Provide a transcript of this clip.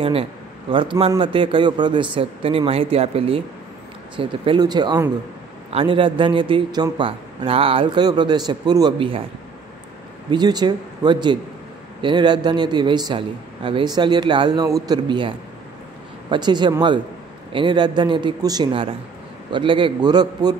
અને વર્તમાનમાં તે કયો પ્રદેશ છે તેની માહિતી આપેલી છે. તો પેલું છે અંગ, આની રાજધાની હતી ચંપા અને આ હાલ કયો પ્રદેશ છે? પૂર્વ બિહાર. બીજું છે વજ્જિત, એની રાજધાની હતી વૈશાલી. આ વૈશાલી એટલે હાલનો ઉત્તર બિહાર. પછી છે મલ, એની રાજધાની હતી કુશીનારા, એટલે કે ગોરખપુર.